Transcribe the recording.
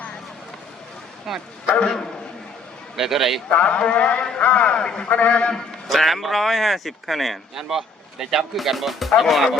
ได้เท่าไหร่ 350 คะแนน 350 คะแนน งานบ่ได้จับคือกันบ่ บ่